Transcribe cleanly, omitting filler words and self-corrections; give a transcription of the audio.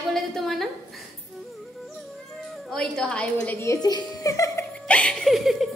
বলে দিত মানা, ওই তো হাই বলে দিয়েছে।